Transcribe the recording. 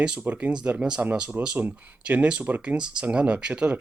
Super Kings दरम्यान सामना सुरू असून चेन्नई सुपर किंग्स संघानं क्षेत्ररक्षण.